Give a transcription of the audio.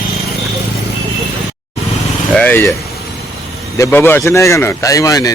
এই যে দেববাবু আছে না এখানে? টাইম হয় না।